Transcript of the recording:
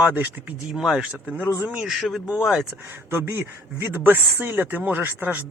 Падаєш, ти підіймаєшся, ти не розумієш, що відбувається. Тобі від безсилля ти можеш страждати.